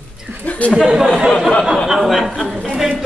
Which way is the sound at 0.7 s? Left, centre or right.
Right.